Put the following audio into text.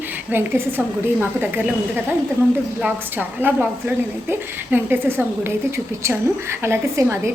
వెంకటేశ్వర స్వామి గుడి మాకు దగ్గరలో ఉంది కదా. ఇంతకుముందు బ్లాగ్స్, చాలా బ్లాగ్స్లో నేనైతే వెంకటేశ్వర స్వామి గుడి అయితే చూపించాను. అలాగే సేమ్ అదే.